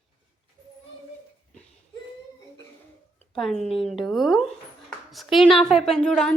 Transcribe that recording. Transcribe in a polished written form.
12. Screen off అయిపోయింది చూడు. On.